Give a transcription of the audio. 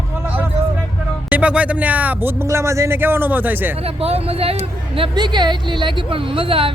દીપકભાઈ, તમને આ ભૂત બંગલામાં જઈને કેવો અનુભવ થાય છે? અરે, બહુ મજા આવી ને બીકે એટલી લાગી પણ મજા આવી.